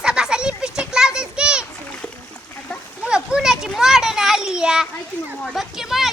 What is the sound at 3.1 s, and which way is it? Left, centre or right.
Children playing, centre.